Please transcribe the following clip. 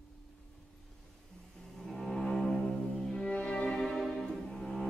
(no speech)